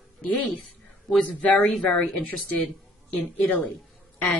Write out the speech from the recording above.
VIII was very, very interested in Italy. And